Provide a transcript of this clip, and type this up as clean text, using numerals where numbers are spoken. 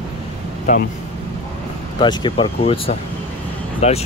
Там тачки паркуются. Дальше.